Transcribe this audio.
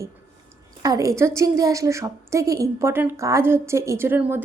আর এঁচোড় চিংড়ি আসলে সবথেকে ইম্পর্ট্যান্ট কাজ হচ্ছে এঁচোড়ের মধ্যে।